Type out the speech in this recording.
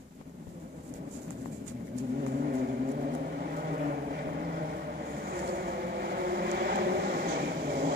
(no speech)